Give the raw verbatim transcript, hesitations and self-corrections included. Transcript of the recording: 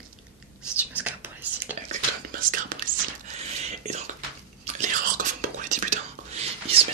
C'est du mascara pour les cils. Exactement, du mascara pour les cils. Et donc, l'erreur que font beaucoup les débutants, ils se mettent